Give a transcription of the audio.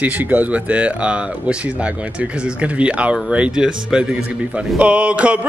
See if she goes with it, which she's not going to because it's going to be outrageous, but I think it's going to be funny. Oh,